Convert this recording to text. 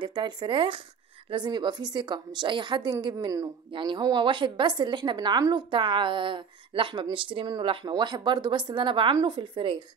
بتاع الفراخ لازم يبقى فيه ثقة، مش اي حد نجيب منه. يعني هو واحد بس اللي إحنا بنعامله بتاع لحمة، بنشتري منه لحمة، واحد برضو بس اللي أنا بعامله في الفراخ.